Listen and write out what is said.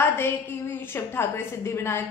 दें कि शिव ठाकरे सिद्धिविनायक।